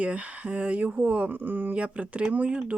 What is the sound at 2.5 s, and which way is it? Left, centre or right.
Speech, right.